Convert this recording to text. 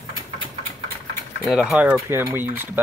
And at a high RPM, we used about